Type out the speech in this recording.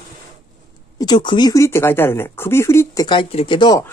一応首振りって書いてあるね。首振りって書いてるけど、